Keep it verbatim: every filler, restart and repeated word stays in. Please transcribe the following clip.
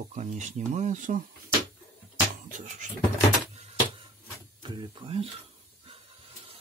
Пока не снимается. Вот что прилипает.